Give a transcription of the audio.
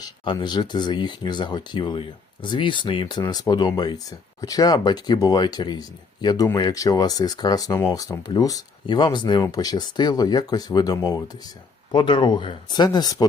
А не жити за їхньою заготівлею. Звісно, їм це не сподобається. Хоча батьки бувають різні. Я думаю, якщо у вас із красномовством плюс, і вам з ними пощастило, якось ви домовитеся. По-друге, це не сподобається.